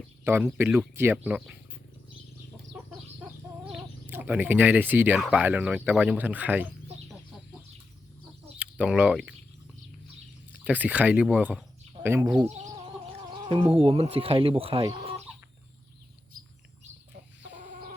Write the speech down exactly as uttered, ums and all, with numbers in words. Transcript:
ตอนเป็นลูกเจี๊ยบเนาะ ตอนนี้ก็ใหญ่ได้สี่เดือนปลายแล้วเนาะแต่ว่ายังบ่ทันไข่ ต้องรออีก จักสิไข่หรือบ่ก็ยังบ่ฮู้ ยังบ่ฮู้ว่ามันสิไข่หรือบ่ไข่